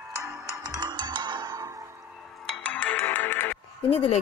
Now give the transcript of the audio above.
ഇനി ഇതിലേക്ക്